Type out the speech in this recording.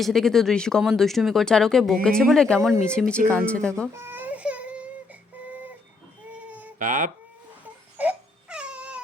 সেদিকে তো ঋষি কমন দুষ্টুমি করছে, আর ওকে বকেছে বলে কেমন মিছি মিছি কাঁদছে দেখো। বাপ।